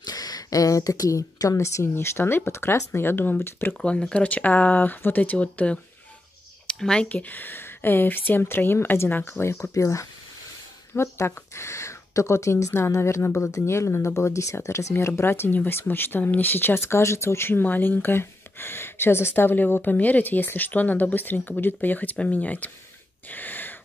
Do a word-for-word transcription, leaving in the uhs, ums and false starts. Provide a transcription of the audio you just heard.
Э, такие темно-синие штаны под красные, я думаю, будет прикольно. Короче, а вот эти вот э, майки э, всем троим одинаковые я купила. Вот так. Только вот я не знаю, наверное, было Даниэлю, надо было десятый размер брать, а не восьмой. Что-то она мне сейчас кажется очень маленькая. Сейчас заставлю его померить. Если что, надо быстренько будет поехать поменять.